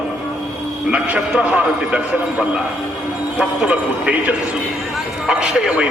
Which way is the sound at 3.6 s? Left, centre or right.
Right.